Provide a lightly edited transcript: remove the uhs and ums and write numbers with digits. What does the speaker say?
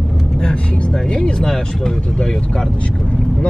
Да, фиг знает. Я не знаю, что это дает карточка. У